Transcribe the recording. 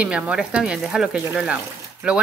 Mi amor, está bien, déjalo que yo lo lavo. Lo bueno